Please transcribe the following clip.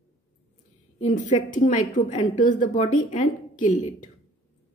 Infecting microbe enters the body and kill it.